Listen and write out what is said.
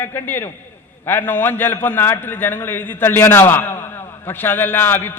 കേൾക്കേണ്ടി വരും. കാരണം ഓൻ ചിലപ്പോൾ നാട്ടിൽ ജനങ്ങൾ എഴുതി തള്ളിയാനാവാം. പക്ഷെ അതല്ല.